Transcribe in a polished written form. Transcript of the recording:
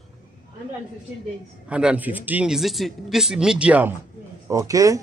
115 days. 115. Is this medium? Okay.